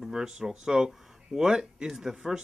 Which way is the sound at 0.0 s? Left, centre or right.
Centre.